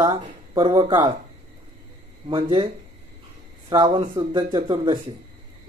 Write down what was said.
पर्वकाळ म्हणजे श्रावण शुद्ध चतुर्दशी.